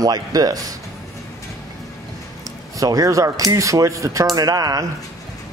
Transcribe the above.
Like this. So here's our key switch to turn it on.